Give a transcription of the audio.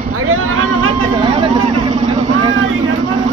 Ahí viene la mano.